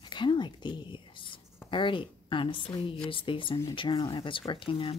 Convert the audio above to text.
I kind of like these. I already honestly used these in the journal I was working on.